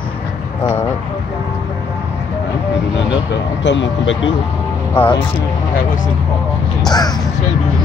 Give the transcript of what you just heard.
All right. I ain't finna do nothing else though. I'm telling him to come back through here. All right. You know what I'm saying? I have us in the car. She ain't doing.